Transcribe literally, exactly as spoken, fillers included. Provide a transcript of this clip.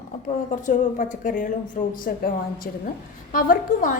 അപ്പോൾ കുറച്ച് പച്ചക്കറികളും ഫ്രൂട്ട്സൊക്കെ വാങ്ങിച്ചിരുന്നു. അവർക്ക്.